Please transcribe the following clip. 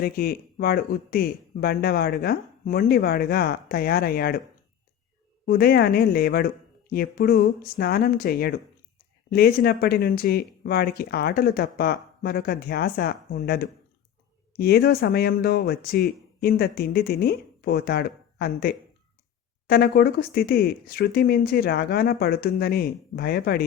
వాడు ఉత్తి బండవాడుగా మొండివాడుగా తయారయ్యాడు. ఉదయానే లేవడు, ఎప్పుడూ స్నానం చెయ్యడు. లేచినప్పటి నుంచి వాడికి ఆటలు తప్ప మరొక ధ్యాస ఉండదు. ఏదో సమయంలో వచ్చి ఇంత తిండి తిని పోతాడు, అంతే. తన కొడుకు స్థితి శృతి మించి రాగాన పడుతుందని భయపడి.